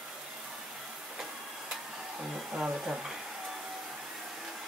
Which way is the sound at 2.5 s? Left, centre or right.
Centre.